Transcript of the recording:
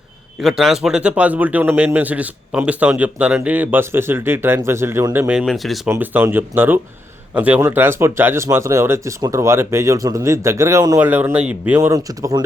ఇక ట్రాన్స్పోర్ట్ అయితే పాసిబిలిటీ ఉన్న main main cities పంపిస్తామని చెప్తున్నారండి. Bus facility, train facility ఉండే main main cities పంపిస్తామని చెప్తున్నారు. అంతేకాకుండా ట్రాన్స్పోర్ట్ ఛార్జెస్ మాత్రం ఎవరైతే తీసుకుంటారో వారే పే చేయాల్సి ఉంటుంది. దగ్గరగా ఉన్న వాళ్ళు ఎవరైనా ఈ భీమవరం చుట్టుపక్కల ఉండే.